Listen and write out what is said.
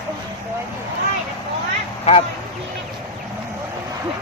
ครับ